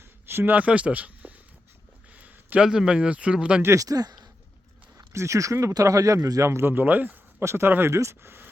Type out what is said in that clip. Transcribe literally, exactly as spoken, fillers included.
Şimdi arkadaşlar geldim ben yine, sürü buradan geçti. Biz iki üç gündür bu tarafa gelmiyoruz yağmurdan dolayı. Başka tarafa gidiyoruz.